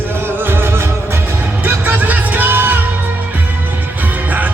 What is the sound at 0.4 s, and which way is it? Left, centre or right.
Music, right.